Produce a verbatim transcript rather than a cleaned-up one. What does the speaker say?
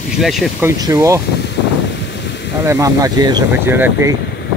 Źle się skończyło, ale mam nadzieję, że będzie lepiej.